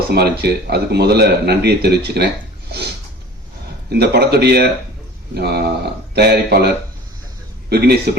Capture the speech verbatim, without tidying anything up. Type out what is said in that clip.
சந்தோஷமா இருந்துச்சு. அதுக்கு முதல்ல நன்றியை தெரிவிச்சுக்கிறேன். இந்த படத்துடைய ஆஹ், தயாரிப்பாளர் விக்னேஷ்.